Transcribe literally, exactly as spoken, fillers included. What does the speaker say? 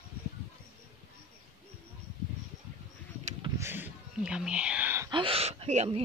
Yummy. Yummy.